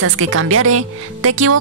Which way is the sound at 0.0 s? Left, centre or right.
Right.